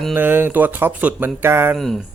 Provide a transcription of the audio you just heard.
หนึ่งตัวท็อปสุดเหมือนกัน